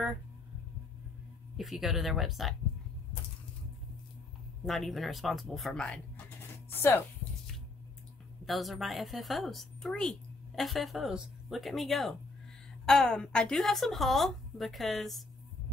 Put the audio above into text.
If you go to their website. Not even responsible for mine. So, those are my FFOs. 3 FFOs. Look at me go. I do have some haul because